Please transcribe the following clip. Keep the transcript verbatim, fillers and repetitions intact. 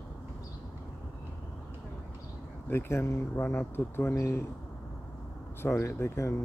They can run up to twenty, sorry, they can.